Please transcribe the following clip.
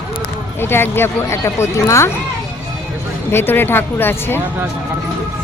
এটা একটা প্রতিমা, ভেতরে ঠাকুর আছে।